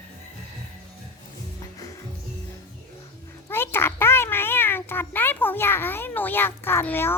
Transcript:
เฮ้ยกัดได้ไหมอ่ะ กัดได้ผมอยากให้หนูอยากกัดแล้ว